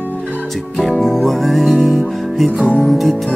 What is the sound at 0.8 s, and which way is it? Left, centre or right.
Music, centre.